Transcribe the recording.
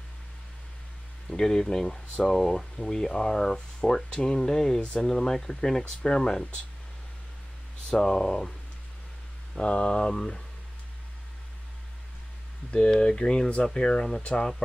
Good evening. So we are 14 days into the microgreen experiment. So the greens up here on the top